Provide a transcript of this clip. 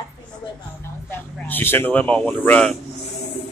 I seen the limo and I was down the ride. She seen the limo and wanted to ride.